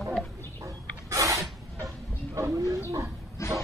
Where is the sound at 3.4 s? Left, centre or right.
Left.